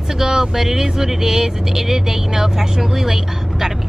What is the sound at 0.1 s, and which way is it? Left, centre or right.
Speech, centre.